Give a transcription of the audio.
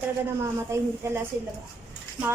Talaga namamatay, hindi talaga sila.